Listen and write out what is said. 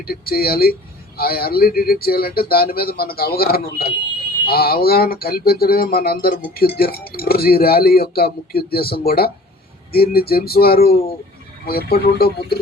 Detect చేయాలి. ఆ early detect చేయాలంటే దాని మీద మనకు అవగాహన ఉండాలి. ఆ అవగాహన కల్పించడమే మన అందరి ముఖ్య ఉద్దేశం. ఈరోజు ఈ ర్యాలీ యొక్క ముఖ్య ఉద్దేశం కూడా. దీన్ని జెమ్స్ వారు ఎప్పటి నుండో ముందుకు.